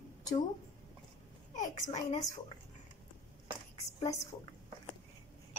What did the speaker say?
2 x minus 4 x plus 4.